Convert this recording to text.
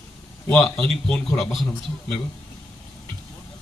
Ua angni phone-ko ra·baka namto, maiba.